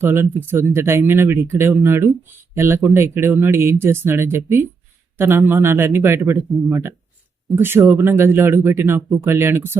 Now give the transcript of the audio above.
Fix అవుతుంది. ఇంత time అయినా వీడు ఇక్కడే ఉన్నాడు, వెళ్లకుండా ఇక్కడే ఉన్నాడు, ఏం చేస్తున్నాడు అని చెప్పి తన అనుమానాలన్నీ బయటపెడుతుంది అనమాట. ఇంకా శోభనం గదిలో అడుగుపెట్టిన అప్పు కళ్యాణ్కు.